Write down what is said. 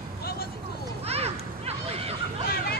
What wasn't cool?